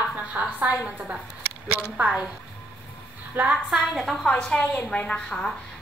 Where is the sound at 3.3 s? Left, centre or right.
Right.